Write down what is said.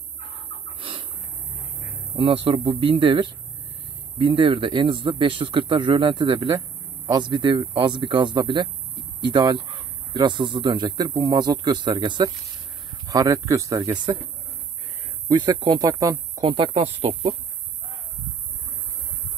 Ondan sonra bu 1000 devir. 1000 devirde en hızlı, 540'ta rölantide bile az bir devir, az bir gazda bile ideal, biraz hızlı dönecektir. Bu mazot göstergesi. Hararet göstergesi. Bu ise kontaktan stop bu.